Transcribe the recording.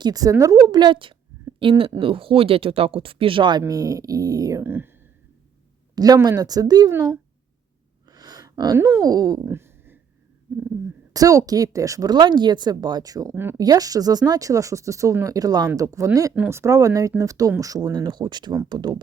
це не роблять і ходять отак от в піжамі, і для мене це дивно. Ну, це окей теж. В Ірландії я це бачу. Я ж зазначила, що стосовно ірландок, вони, ну, справа навіть не в тому, що вони не хочуть вам подобатися.